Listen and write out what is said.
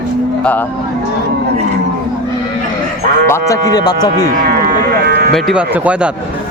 বাচ্চা কি রে, বাচ্চা কি? বেটি বাচ্চা। কয় দাঁত?